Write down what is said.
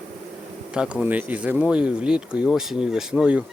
Так вони і зимою, і влітку, і осінню, і весною.